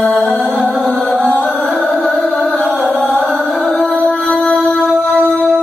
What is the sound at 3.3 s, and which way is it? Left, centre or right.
Music, centre.